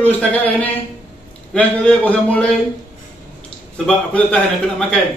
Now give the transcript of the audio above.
Dulu setakat ini. Lain kali aku sambung lain. Sebab aku tak tahan, aku nak makan.